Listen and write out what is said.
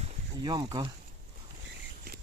Ямка.